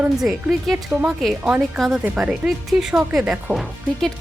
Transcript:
যে ক্রিকেট তোমাকে অনেক কাঁদাতে পারে। পৃথ্বী শকে দেখো, ক্রিকেট।